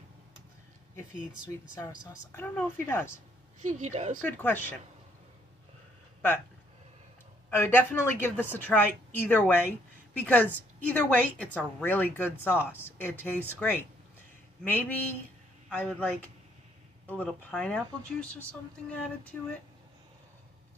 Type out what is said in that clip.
If he eats sweet and sour sauce. I don't know if he does. I think he does. Good question. But I would definitely give this a try either way, because either way, it's a really good sauce. It tastes great. Maybe I would like a little pineapple juice or something added to it.